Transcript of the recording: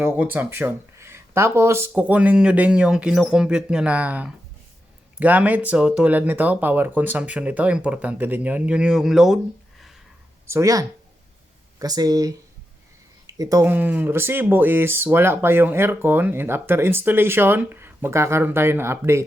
So, consumption. Tapos, kukunin nyo din yung kinukompute nyo na gamit. So, tulad nito, power consumption nito, importante din yun. Yun yung load. So, yan. Kasi, itong resibo is wala pa yung aircon and after installation, magkakaroon tayo ng update.